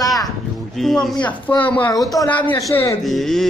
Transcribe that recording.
Com a minha fama, eu tô lá, minha gente.